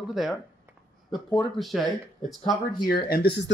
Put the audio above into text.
Over there, the porte-cochere, it's covered here, and this is the